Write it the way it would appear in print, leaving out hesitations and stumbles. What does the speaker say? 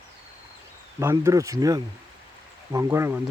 만들어주면, 왕관을 만들어.